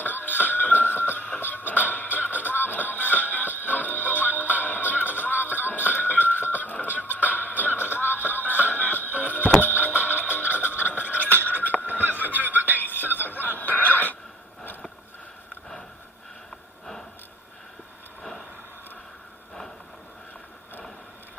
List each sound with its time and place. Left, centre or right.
0.0 s music: left
7.0 s music: right
7.3 s music: left
7.8 s music: left
11.7 s a sound: left
12.0 s snicker: right
12.6 s a sound: left
13.6 s music: left